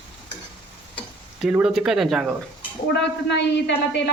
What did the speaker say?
तेल उडवते काय त्यांच्या अंगावर? उडवत नाही त्याला तेल.